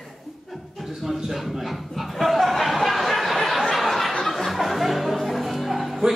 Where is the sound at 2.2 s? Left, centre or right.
Centre.